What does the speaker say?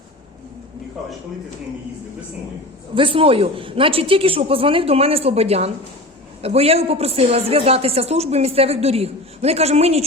Михайлович, коли ти з ними їздив? Весною. Весною. Значить, тільки що позвонив до мене Слободян, бо я його попросила зв'язатися з службою місцевих доріг. Вони кажуть, ми нічого.